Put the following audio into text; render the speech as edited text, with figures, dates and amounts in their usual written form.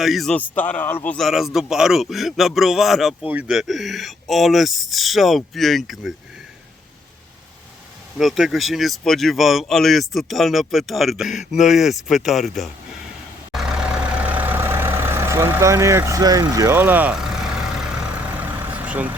Izostara albo zaraz do baru na browara pójdę. Ale strzał piękny. No tego się nie spodziewałem, ale jest totalna petarda. No jest petarda. Sprzątanie jak wszędzie, Ola. Sprzątanie.